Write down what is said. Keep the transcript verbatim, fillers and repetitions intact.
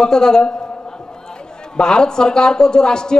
दादा, भारत सरकारको जो राष्ट्रिय।